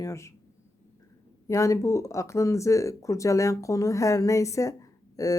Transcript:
Yani bu aklınızı kurcalayan konu her neyse.